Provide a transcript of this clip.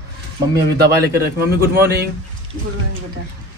Mummy अभी दवा लेकर रखी। Mummy good morning. Good morning बेटा।